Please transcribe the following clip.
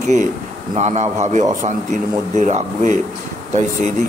নানাভাবে অশান্তির মধ্যে রাখবে, তাই সেদিক।